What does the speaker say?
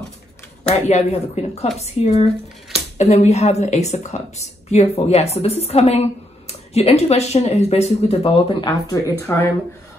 Right? Yeah, we have the Queen of Cups here. And then we have the Ace of Cups. Beautiful. Yeah, so this is coming. Your intuition is basically developing after a time.